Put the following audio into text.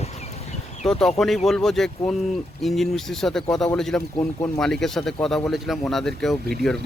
তো তখনই বলবো যে কোন ইঞ্জিন মিস্ত্রির সাথে কথা বলেছিলাম, কোন কোন মালিকের সাথে কথা বলেছিলাম, ওনাদেরকেও ভিডিওর।